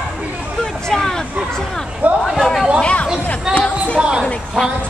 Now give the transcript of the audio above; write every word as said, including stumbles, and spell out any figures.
Good job, good job. All right, now I'm gonna bounce it. You're gonna catch.